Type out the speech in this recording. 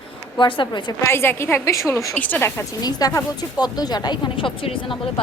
WhatsApp রয়েছে। Price একই থাকবে 1600। নেক্সটটা দেখাচ্ছি, নেক্সট দেখাবো হচ্ছে পদ্মজাটা। এখানে সবচেয়ে রিজনেবল।